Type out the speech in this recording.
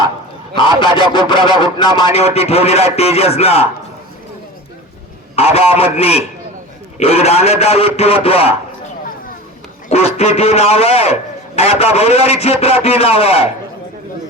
हाताच्या कोपऱ्याचा घुटना मानेवरती ठेवलेला तेजसना. आबा मदनी एक दानदार व्यक्तिमत्व, कुस्तीतील नाव आहे आणि आता बैलगाडी क्षेत्रातील नाव आहे.